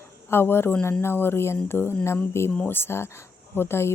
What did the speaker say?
ಅವರು ನನ್ನವರು ಎಂದು ನಂಬಿ ಮೋಸ ಹೋದ.